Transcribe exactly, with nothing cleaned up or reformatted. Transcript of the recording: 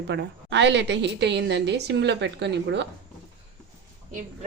Oil అయితే heat అయ్యిందండి. సిమ్లో పెట్టుకొని ఇప్పుడు ఈ.